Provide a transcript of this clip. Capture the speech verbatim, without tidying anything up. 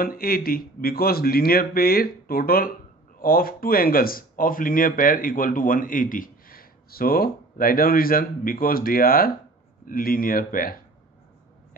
One eighty, because linear pair, total of two angles of linear pair equal to one eighty. So write down reason, because they are linear pair.